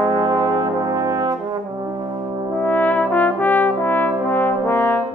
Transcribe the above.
(no speech)